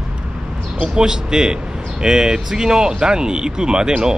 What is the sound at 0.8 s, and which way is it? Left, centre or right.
Speech, centre.